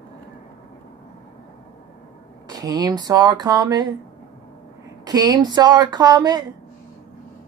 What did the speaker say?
Keemstar comment? Keemstar comment?